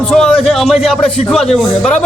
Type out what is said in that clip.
શું આવે છે, આમાંથી આપણે શીખવા જેવું છે, બરાબર.